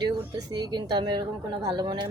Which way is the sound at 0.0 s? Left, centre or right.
Right.